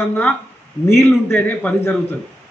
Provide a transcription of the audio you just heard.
నీళ్లుంటేనే పని జరుగుతుంది.